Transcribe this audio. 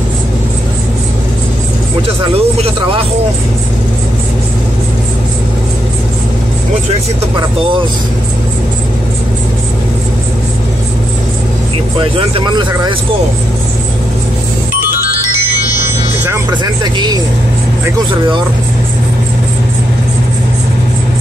Mucha salud, mucho trabajo, mucho éxito para todos. Y pues yo de antemano les agradezco que se hagan presente aquí, ahí con su servidor.